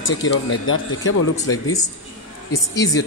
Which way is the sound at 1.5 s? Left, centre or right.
Centre.